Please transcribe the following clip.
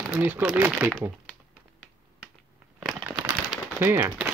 And it's got these people. So yeah.